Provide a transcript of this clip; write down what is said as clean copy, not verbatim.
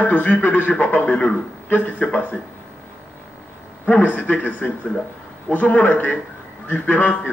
Tozwi PDG Papa Mbelelo, qu'est-ce qui s'est passé? Pour ne citer que cela, ozomona ke différence.